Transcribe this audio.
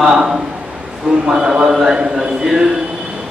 ثم تولى إلى الظل.